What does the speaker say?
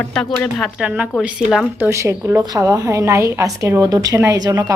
ভর্তা করে ভাত রান্না করছিলাম, তো সেগুলো খাওয়া হয় নাই, আজকে রোদ ওঠে না এই জন্য।